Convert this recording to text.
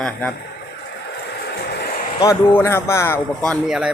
นะครับ ก็ดูนะครับว่าอุปกรณ์มีอะไร